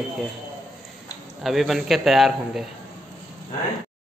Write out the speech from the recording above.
देखिए अभी बनके तैयार होंगे।